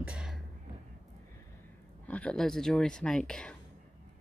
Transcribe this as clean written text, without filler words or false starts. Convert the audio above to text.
I've got loads of jewellery to make.